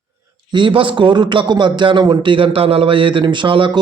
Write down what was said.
ఈ బస్ కోరుట్లకు మధ్యాహ్నం 1:45.